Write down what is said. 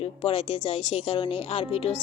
পড়াইতে যাই সেই কারণে। আর ভিডিও।